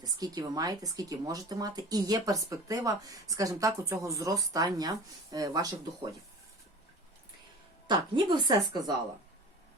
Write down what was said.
Скільки ви маєте, скільки можете мати, і є перспектива, скажімо так, у цього зростання ваших доходів. Так, ніби все сказала.